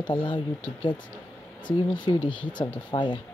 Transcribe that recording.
Allow you to get to even feel the heat of the fire.